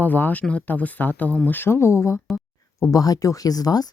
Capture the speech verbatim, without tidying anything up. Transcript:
Поважного та вусатого мишолова. У багатьох із вас.